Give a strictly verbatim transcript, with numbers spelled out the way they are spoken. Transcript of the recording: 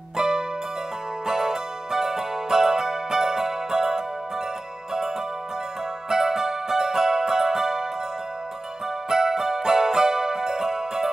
(no speech)